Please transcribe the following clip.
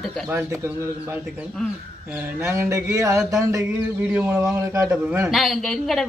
வாழ்த்துக்கள், உங்களுக்கும் வாழ்த்துக்கள். நாங்கள் இன்றைக்கு அதைத்தான் இன்றைக்கு வீடியோ மூலமாக உங்களுக்கு காட்ட போகிறோம். நாங்கள் எங்கட.